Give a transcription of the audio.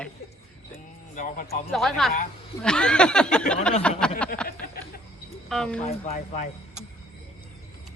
ระวังฟันปลอม ร้อนค่ะ ไฟไฟไฟ